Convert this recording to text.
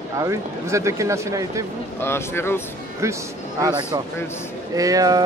Ah oui. Vous êtes de quelle nationalité, vous? Je suis russe. Russe. Ah d'accord. Russe. Et